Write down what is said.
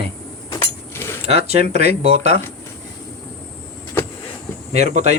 At syempre, bota. Meron pa tayong